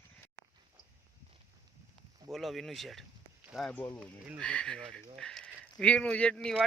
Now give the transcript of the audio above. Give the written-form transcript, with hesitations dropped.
બોલો વિનુ શેઠ. કાંઈ બોલવું નહીં. વિનુ શેઠની.